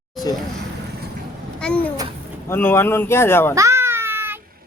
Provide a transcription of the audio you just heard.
છે. અનુ. અનુ, અનુ ક્યાં જવાનું? બાય.